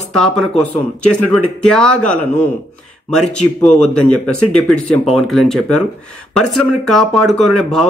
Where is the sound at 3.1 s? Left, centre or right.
Centre.